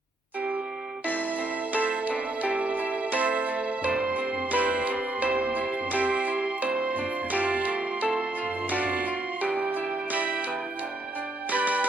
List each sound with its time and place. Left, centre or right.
1.7 s music: right
11.5 s music: right